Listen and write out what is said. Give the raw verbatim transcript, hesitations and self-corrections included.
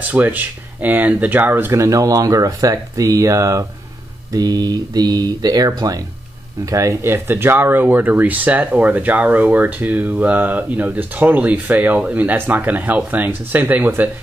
Switch, and the gyro is gonna no longer affect the, uh, the, the, the airplane. Okay, if the gyro were to reset or the gyro were to uh, you know, just totally fail, I mean, that's not gonna help things. The same thing with the